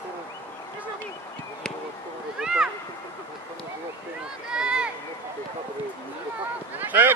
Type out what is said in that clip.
Dodatkowa robota. Była tutaj na tej kadry chłopaków.